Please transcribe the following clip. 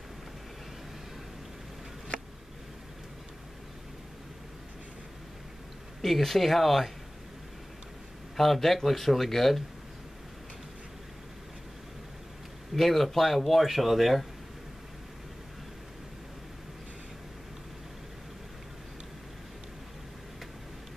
You can see how the deck looks really good. Gave it a ply of wash on there.